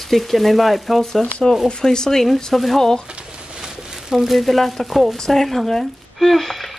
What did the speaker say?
Stycken i varje påse så, och fryser in så vi har om vi vill äta korv senare.